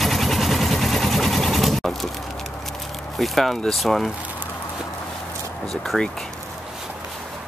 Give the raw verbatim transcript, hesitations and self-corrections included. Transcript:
We found this one. There's a creek.